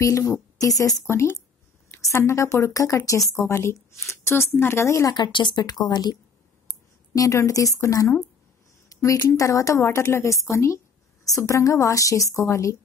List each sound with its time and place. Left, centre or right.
0.0 s a woman's voice: left
1.0 s a woman's voice: left
5.1 s speech: left
6.7 s speech: left
8.8 s a sound: left
9.4 s a woman's voice: left